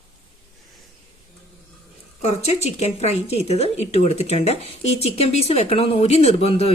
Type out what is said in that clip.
കുറച്ച് chicken fry ചെയ്തത് ഇട്ട് കൊടുത്തിട്ടുണ്ട്. ഈ ചിക്കൻ പീസ് വെക്കണമെന്ന് ഒരു നിർബന്ധവും.